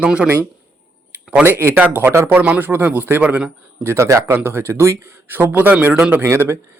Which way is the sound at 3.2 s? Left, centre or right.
Centre.